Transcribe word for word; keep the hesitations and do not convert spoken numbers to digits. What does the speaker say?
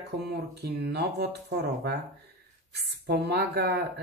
Komórki nowotworowe, wspomaga.